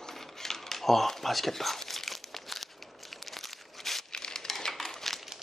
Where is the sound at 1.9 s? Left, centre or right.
Centre.